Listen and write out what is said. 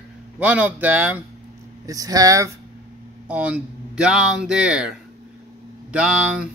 One of them is have on down there, down.